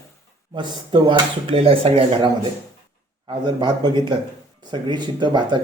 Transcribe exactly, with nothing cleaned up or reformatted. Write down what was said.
मस्त वास सुटलेला आहे सगळ्या घरामध्ये. हा जर भात बघितला, सगळी शीतं भाताची.